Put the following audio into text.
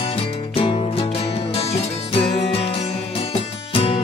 Tudo tem de pensei.